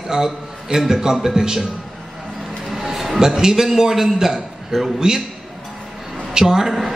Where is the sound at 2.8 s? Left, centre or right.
Centre.